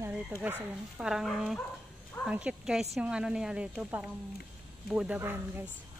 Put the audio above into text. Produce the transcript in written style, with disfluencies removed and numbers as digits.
Dito guys, ayan. Parang ang cute guys yung ano niya dito. Parang Buddha ba yan guys.